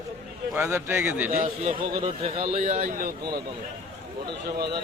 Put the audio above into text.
কয় হাজার টাকা কেজি এটি? আসলে পকেটে ঠেকা লইয়া আইলেও তোমরা তো বাজার।